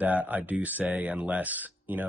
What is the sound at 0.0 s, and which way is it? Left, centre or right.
Speech, right.